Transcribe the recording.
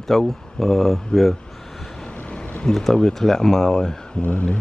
ទៅវាធ្លាក់មកហើយមើលនេះ។